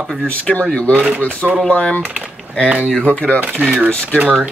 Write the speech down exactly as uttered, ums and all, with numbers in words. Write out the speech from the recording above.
Top of your skimmer, you load it with soda lime and you hook it up to your skimmer.